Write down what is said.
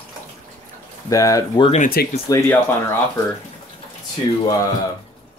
That we're going to take this lady up on her offer to